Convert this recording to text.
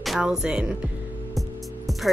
Thousand.